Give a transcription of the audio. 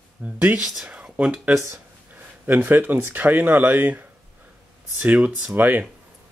Dicht und es entfällt uns keinerlei CO2.